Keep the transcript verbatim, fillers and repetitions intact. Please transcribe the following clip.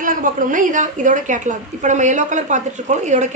Catalogue பார்க்கணும்னா இதான் இதோட கேட்லாக். இப்போ நம்ம எல்லோ கலர் பார்த்துட்டு இருக்கோம். இதோட.